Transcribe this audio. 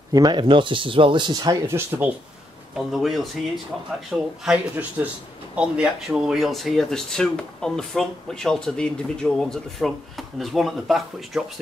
You might have noticed as well, this is height adjustable on the wheels here. It's got actual height adjusters on the actual wheels here. There's two on the front which alter the individual ones at the front, and there's one at the back which drops the